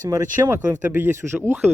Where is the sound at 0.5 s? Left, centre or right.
Right.